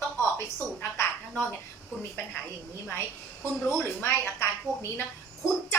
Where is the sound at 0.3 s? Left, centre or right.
Left.